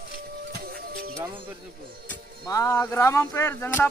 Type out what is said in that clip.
గ్రామం పేరు చెప్పు. మా గ్రామం పేరు.